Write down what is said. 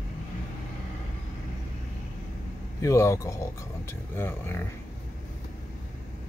Fuel alcohol content, that there.